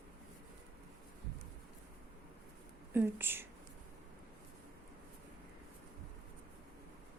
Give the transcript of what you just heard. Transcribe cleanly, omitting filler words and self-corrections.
3.